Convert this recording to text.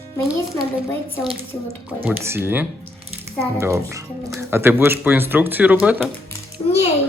Мені знадобиться оці от кольори. Оці. Добре. Зараз трошки мені. А ти будеш по інструкції робити? Ні.